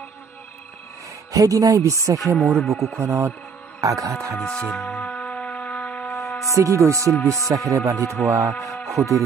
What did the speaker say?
সেইদিনাই বিশ্বাসে মোৰ বুকুখনত আঘাত হানিছিল, ছিগি গৈছিল বিশ্বাসেৰে বান্ধি থোৱা সুদীৰ্ঘ।